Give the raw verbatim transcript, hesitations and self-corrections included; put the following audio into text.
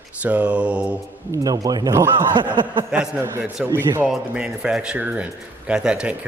So No bueno. no, no, that's no good. So we Yeah. called the manufacturer and got that taken care